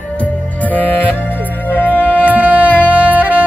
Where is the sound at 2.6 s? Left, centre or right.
Left.